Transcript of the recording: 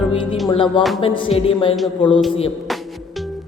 വീതിയുമുള്ള വമ്പൻ സ്റ്റേഡിയമായിരുന്നു കൊളോസിയം.